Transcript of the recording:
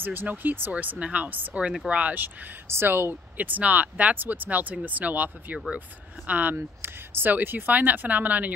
There's no heat source in the house or in the garage. So it's not, that's what's melting the snow off of your roof. So if you find that phenomenon in your